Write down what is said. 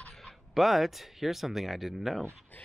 But here's something I didn't know.